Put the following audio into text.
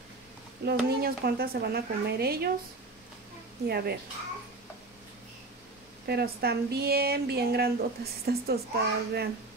Los niños cuántas se van a comer ellos. Y a ver. Pero están bien, bien grandotas estas tostadas, vean.